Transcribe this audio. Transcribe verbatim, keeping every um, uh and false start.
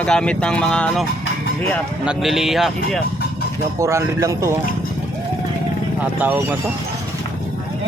Gamit ng mga ano, Liha. Nagliliha. Liha. Yung four hundred lang to. Oh. Ah, tawag mo to.